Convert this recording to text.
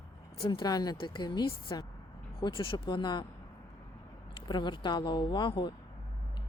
Центральне таке місце. Хочу, щоб вона привертала увагу.